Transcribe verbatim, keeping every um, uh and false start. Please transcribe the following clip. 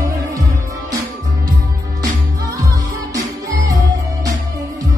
Oh, happy day.